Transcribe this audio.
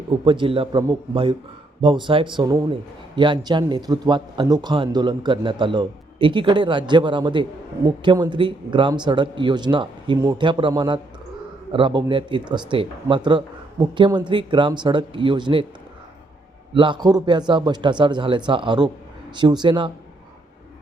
उपजिल्हा प्रमुख भाऊसाहेब सोनवणे यांच्या नेतृत्वात अनोखं आंदोलन करण्यात आलं. एकीकडे राज्यभरामध्ये मुख्यमंत्री ग्राम सडक योजना ही मोठ्या प्रमाणात राबवण्यात येत असते, मात्र मुख्यमंत्री ग्राम सडक योजनेत लाखो रुपयाचा भ्रष्टाचार झाल्याचा आरोप शिवसेना.